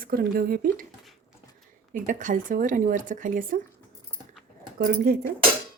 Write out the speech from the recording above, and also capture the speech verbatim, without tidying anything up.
करून घेऊ हे पीठ. एकदा खालचं वर आणि वरचं खाली असं करून घ्यायचं.